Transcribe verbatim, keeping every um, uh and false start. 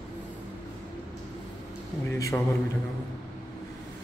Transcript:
और ये शॉवर भी लगा हुआ है।